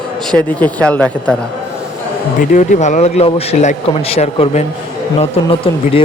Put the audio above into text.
সেদিকে খেয়াল রাখে তারা। ভিডিওটি ভালো লাগলে অবশ্যই like, comment, share করবেন। নতুন নতুন ভিডিও।